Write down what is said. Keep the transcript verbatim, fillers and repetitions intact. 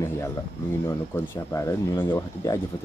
Neex Yàlla mu ngi noonu. Kon Cheikh Bara, ñu la nga waxati jaajëfati.